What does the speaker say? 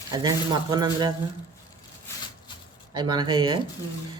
అదేంటి మొత్తం అందులో వేస్తున్నా? అవి మనకయ్యే.